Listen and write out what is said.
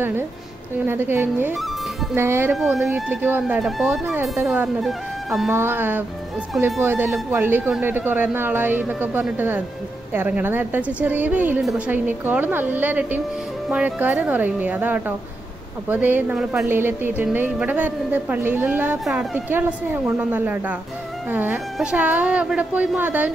അങ്ങനെ അത് കഴിഞ്ഞ് നേരെ പോകുന്ന വീട്ടിലേക്ക് വന്നാട്ടോ. പോകുന്ന നേരത്താണ് പറഞ്ഞത് അമ്മ സ്കൂളിൽ പോയതെല്ലാം പള്ളി കൊണ്ടുപോയിട്ട് കുറേ നാളായി എന്നൊക്കെ പറഞ്ഞിട്ട്. ഇറങ്ങണ നേരത്തെ വെച്ചാൽ ചെറിയ വെയിലുണ്ട്, പക്ഷെ അതിനേക്കാളും നല്ല ഇരട്ടി മഴക്കാരെന്ന് പറയില്ലേ, അതാട്ടോ. അപ്പോൾ അതേ നമ്മൾ പള്ളിയിലെത്തിയിട്ടുണ്ട്. ഇവിടെ വരുന്നത് പള്ളിയിലുള്ള പ്രാർത്ഥിക്കാനുള്ള സ്നേഹം കൊണ്ടൊന്നല്ല കേട്ടോ. പക്ഷെ ആ അവിടെ പോയി മാതാവിന്റെ